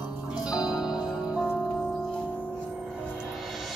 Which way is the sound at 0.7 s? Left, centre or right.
Centre.